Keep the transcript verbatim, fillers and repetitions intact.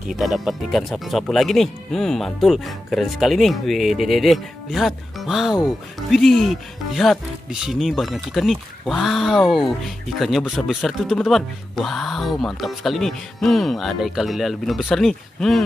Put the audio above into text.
Kita dapat ikan sapu-sapu lagi nih. Hmm, mantul, keren sekali nih. W D D D. Lihat, wow, widih, lihat di sini banyak ikan nih. Wow, ikannya besar-besar tuh teman-teman. Wow, mantap sekali nih. Hmm, ada ikan lele albino besar nih. Hmm.